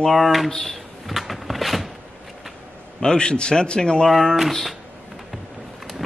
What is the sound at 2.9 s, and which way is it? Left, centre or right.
A man's voice, centre.